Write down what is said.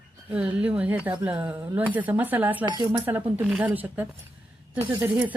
लिंबू हे आपला लोणच्याचा मसाला असला तो मसाला पण तुम्ही घालू शकतात. तसं तर हे.